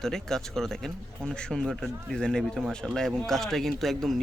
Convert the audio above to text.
ভিতরে কাজ করা দেখেন, অনেক সুন্দর একটা ডিজাইনের ভিতরে মাশাআল্লাহ। এবং কাজটা কিন্তু একদম।